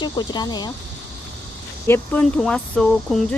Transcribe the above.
꼬질꼬질하네요. 예쁜 동화 속 공주.